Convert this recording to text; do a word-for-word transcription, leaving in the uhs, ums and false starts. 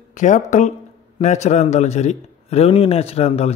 Capital நேச்சராக இருந்தாலும் சரி, revenue நேச்சராக இருந்தாலும்.